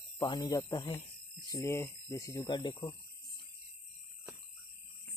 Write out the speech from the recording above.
पानी जाता है, इसलिए देसी जुगाड़ देखो।